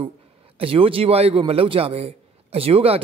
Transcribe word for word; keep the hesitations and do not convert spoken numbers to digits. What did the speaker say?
အရိုးကြီးပွားရေးကိုမလုပ်ကြဘဲ အရိုးက